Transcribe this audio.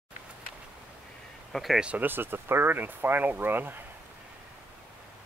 Okay, so this is the third and final run.